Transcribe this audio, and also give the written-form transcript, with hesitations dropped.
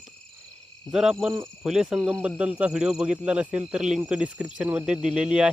जर आपण फुले संगमबद्दलचा व्हिडिओ बघितला नसेल तर लिंक डिस्क्रिप्शनमध्ये दिलेली आहे.